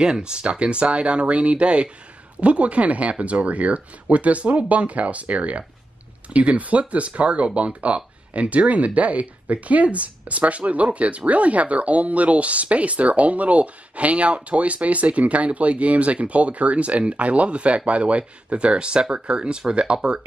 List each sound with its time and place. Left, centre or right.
0.0 s speech: right